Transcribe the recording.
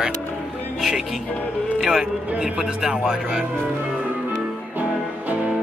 Shaky. Anyway, need to put this down while I drive.